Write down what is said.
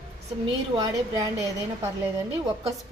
So మీరు వాడే brand ఏదైనా పర్లేదండి. ఒక్క